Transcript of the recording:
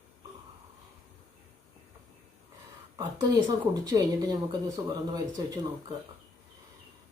10 ദിവസം കുടിച്ചു കഴിഞ്ഞിട്ട് നമുക്കത് ഷുഗറൊന്ന് പരിശോധിച്ച് നോക്കുക.